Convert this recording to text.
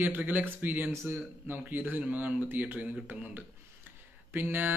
Theatrical experience നമുക്ക് ഈ ഒരു സിനിമ കാണുമ്പോൾ തിയേറ്ററിൽ നിന്ന് കിട്ടുന്നുണ്ട്. പിന്നെ